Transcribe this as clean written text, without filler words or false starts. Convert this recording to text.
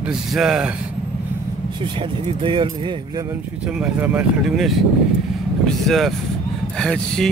بزاف. شوف شحال الحديد داير لهيه بلا ما نمشيو تما حيت ما يخليوناش بزاف هادشي.